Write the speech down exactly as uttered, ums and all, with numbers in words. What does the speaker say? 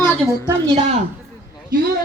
하지 못합니다. 유효.